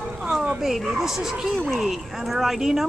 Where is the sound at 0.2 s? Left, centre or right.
Centre.